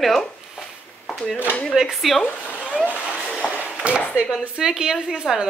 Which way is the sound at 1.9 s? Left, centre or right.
Centre.